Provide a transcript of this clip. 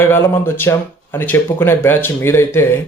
వేల మంది వచ్చాం అని చెప్పుకునే బ్యాచ్ మీదైతే.